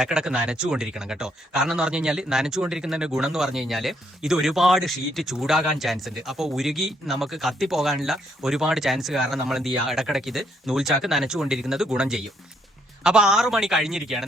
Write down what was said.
ഇടക്കിടക്ക് നനച്ചുകൊണ്ടിരിക്കണം കേട്ടോ. കാരണം എന്ന് പറഞ്ഞു കഴിഞ്ഞാൽ നനച്ചുകൊണ്ടിരിക്കുന്നതിന്റെ ഗുണം എന്ന് പറഞ്ഞു കഴിഞ്ഞാൽ ഇത് ഒരുപാട് ഷീറ്റ് ചൂടാകാൻ ചാൻസ് ഉണ്ട്. അപ്പോൾ ഉരുകി നമുക്ക് കത്തിപ്പോകാനുള്ള ഒരുപാട് ചാൻസ് കാരണം നമ്മൾ എന്ത് ചെയ്യുക, ഇടക്കിടയ്ക്ക് ഇത് നൂൽച്ചാക്ക് നനച്ചുകൊണ്ടിരിക്കുന്നത് ഗുണം ചെയ്യും. അപ്പോൾ 6 മണി കഴിഞ്ഞിരിക്കുകയാണ്.